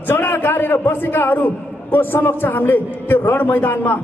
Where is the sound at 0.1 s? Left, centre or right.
Left.